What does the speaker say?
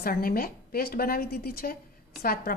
લસણની મેં પેસ્ટ બનાવી દીધી છે. સ્વાદ.